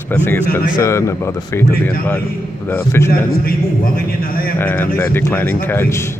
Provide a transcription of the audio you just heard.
Expressing his concern about the fate of the environment, the fishermen, and their declining catch.